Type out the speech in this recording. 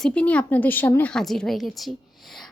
Recipe নিয়ে আপনাদের সামনে হাজির হয়ে গেছি।